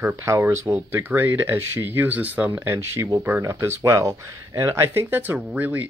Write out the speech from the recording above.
Her powers will degrade as she uses them, and she will burn up as well. And I think that's a really